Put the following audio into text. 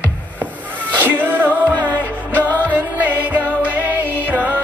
You know why 너는 내가 왜 이런.